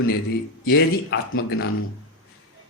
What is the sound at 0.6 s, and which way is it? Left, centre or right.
Speech, left.